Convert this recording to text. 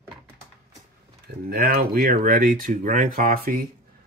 And now we are ready to grind coffee.